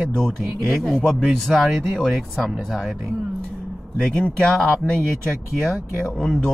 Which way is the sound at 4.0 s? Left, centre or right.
Centre.